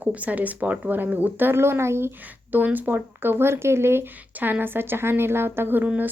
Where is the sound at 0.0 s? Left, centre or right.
Right.